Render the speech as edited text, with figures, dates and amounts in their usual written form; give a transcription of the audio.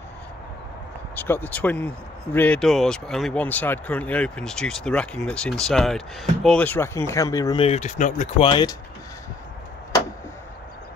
It's got the twin rear doors, but only one side currently opens due to the racking that's inside. All this racking can be removed if not required.